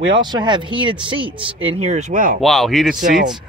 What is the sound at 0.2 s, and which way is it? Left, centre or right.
Speech, centre.